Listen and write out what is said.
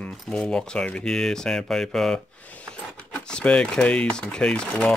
More locks over here, sandpaper, spare keys and keys for